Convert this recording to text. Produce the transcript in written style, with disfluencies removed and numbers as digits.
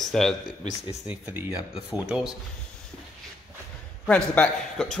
It's for the four doors. Round to the back, got two.